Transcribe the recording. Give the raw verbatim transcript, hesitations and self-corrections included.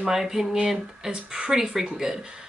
In my opinion, is pretty freaking good.